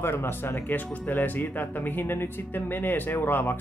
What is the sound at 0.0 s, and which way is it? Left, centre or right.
Speech, left.